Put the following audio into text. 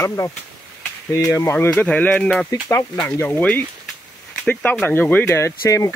Lắm đâu. Thì mọi người có thể lên TikTok Đặng Dậu Quý, TikTok Đặng Dậu Quý để xem.